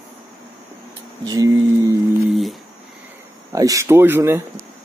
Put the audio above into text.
De a estojo, né?